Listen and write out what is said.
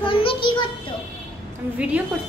কি করতো? আমি ভিডিও করছি।